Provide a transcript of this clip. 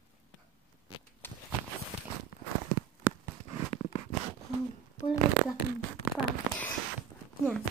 All of it's black and brown. Yeah.